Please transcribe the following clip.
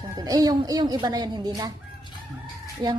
Eh, yung iba na yun, hindi na. Yung